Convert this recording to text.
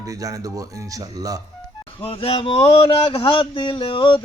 জানিয়ে দেবো ইনশাল্লাহ। যেমন আঘাত দিলেও।